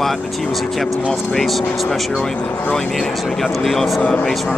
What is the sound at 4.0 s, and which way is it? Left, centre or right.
Speech, centre.